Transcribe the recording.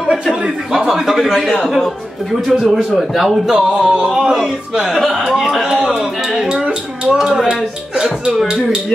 Which one is it? Mom, I'm coming right now, bro. Okay, which one's the worst one? That one. No, please, man. No, the worst one. Yes. That's the worst. Dude,